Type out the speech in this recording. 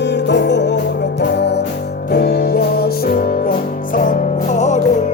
더 높아. 물과 숲과 산과.